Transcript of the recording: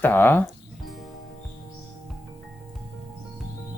다.